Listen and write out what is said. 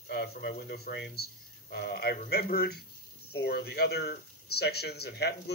for my window frames. I remembered for the other sections and hadn't glued.